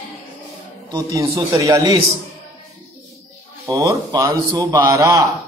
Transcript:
तो 343 और 512।